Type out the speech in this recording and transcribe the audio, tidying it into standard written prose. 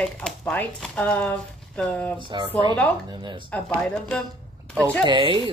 Take a bite of the Slowdog, and then this. A bite of the chip.